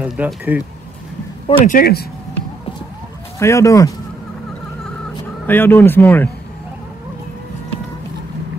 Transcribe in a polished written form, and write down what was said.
Duck coop. Morning, chickens. How y'all doing? How y'all doing this morning?